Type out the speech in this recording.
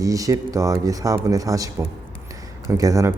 20 더하기 4분의 45. 그럼 계산을.